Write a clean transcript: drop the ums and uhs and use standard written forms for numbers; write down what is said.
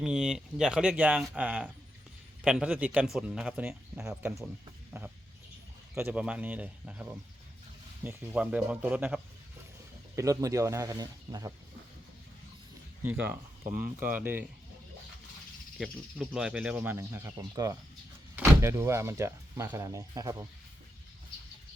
มียาเขาเรียกยาง แผ่นพลาสติกกันฝุ่นนะครับตัวนี้นะครับกันฝุ่นนะครับ ก็จะประมาณนี้เลยนะครับผม นี่คือความเดิมของตัวรถนะครับ เป็นรถมือเดียวนะครับคันนี้นะครับ นี่ก็ผมก็ได้ เก็บรูปรอยไปแล้วประมาณหนึ่งนะครับ ผมก็ เดี๋ยวดูว่ามันจะมาขนาดไหนนะครับผม